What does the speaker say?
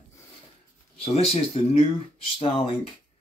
So this is the new Starlink.